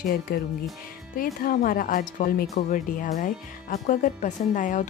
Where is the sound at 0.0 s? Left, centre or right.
Left.